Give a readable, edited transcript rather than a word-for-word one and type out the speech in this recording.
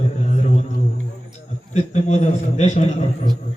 ಅದರ ಒಂದು ಅತ್ಯುತ್ತಮವಾದ ಸಂದೇಶವನ್ನು ನೋಡ್ಕೊಳ್ಬೇಕು.